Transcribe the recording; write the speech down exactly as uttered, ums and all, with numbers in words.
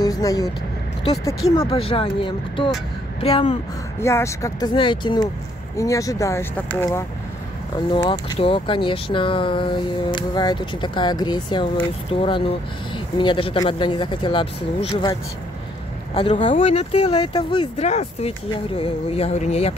Узнают. Кто с таким обожанием, кто прям, я аж как-то, знаете, ну, и не ожидаешь такого. Ну, а кто, конечно, бывает очень такая агрессия в мою сторону. Меня даже там одна не захотела обслуживать. А другая: ой, Нателла, это вы, здравствуйте. Я говорю, я говорю, не, я